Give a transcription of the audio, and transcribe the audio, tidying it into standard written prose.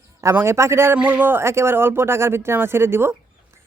এবং এই পাখিটার মূল্য একেবারে অল্প টাকার ভিতরে আমরা ছেড়ে দিব।